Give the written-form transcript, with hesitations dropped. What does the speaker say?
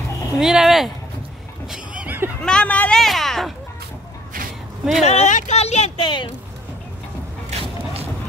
Mira, ve. Mamadera. Mira. Mamadera caliente.